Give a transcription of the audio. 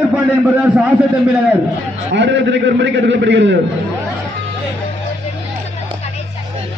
Pandian brothers ஆசை தம்பி நகர் ஆடுகளத்திற்கு வரும்படி கேட்டுக்கொள்ளப்படுகிறது.